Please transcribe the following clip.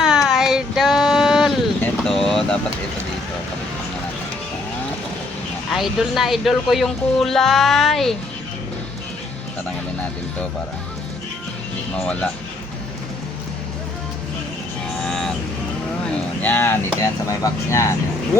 Idol. Ito, dapat ito dito. Kabit na natin sa Idol na idol ko yung kulay. Tatanggalin natin to para hindi mawala. Yan. Yun, yan. Dito yan sa may box niya.